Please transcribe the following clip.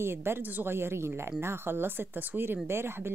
برد صغيرين لأنها خلصت تصوير امبارح.